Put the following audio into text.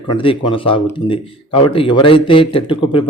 కొనసాగుతుంది. కాబట్టి ఎవరైతే టెట్కు ప్రిపేర్